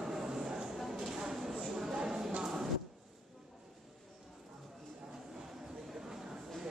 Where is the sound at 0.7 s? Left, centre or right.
Centre.